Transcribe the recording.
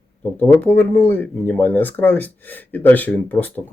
Тобто ви повернули, мінімальна яскравість, і далі він просто.